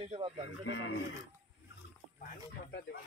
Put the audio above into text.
নিচে বাদ দাও, নিচে।